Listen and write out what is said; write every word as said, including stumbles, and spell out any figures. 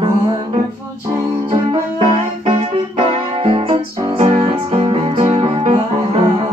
Wonderful change in my life has been wrought since Jesus came into my heart.